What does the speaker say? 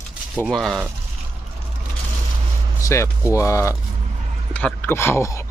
ผมว่า แซ่บกว่า ผัดกะเพรา